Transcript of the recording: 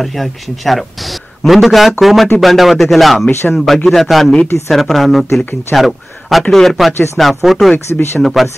పర్యవేక్షించారు. ముందుగా కోమటి బండ వద్ద గల మిషన్ భగీరథ నీటి సరఫరాను తిలకించారు. అక్కడే ఏర్పాటు చేసిన ఫోటో ఎగ్జిబిషన్ ను.